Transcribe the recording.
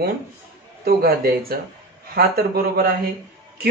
तो घात द्यायचा. हा तर बरोबर आहे.